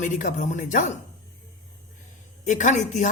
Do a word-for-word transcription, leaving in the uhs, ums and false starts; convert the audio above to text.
America ভ্রমণে যান। এখানে ইতিহাস।